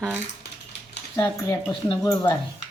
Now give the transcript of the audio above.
साखऱ्यापासून गुळबारी.